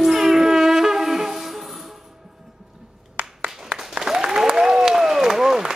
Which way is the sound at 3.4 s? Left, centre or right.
Right.